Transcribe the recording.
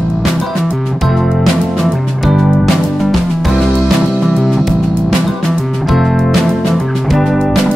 (no speech)